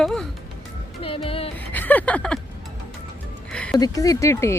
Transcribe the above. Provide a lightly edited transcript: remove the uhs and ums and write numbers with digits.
ശ്രുതിക്ക് സീറ്റ് കിട്ടി.